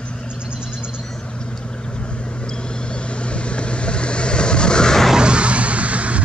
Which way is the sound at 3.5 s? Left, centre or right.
Left.